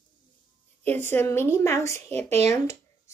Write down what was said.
It's a Minnie Mouse hairband.